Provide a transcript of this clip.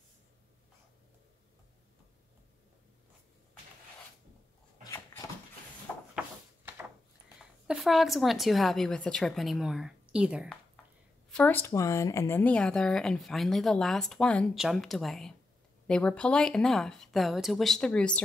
The frogs weren't too happy with the trip anymore, either. First one and then the other, and finally the last one jumped away. They were polite enough, though, to wish the rooster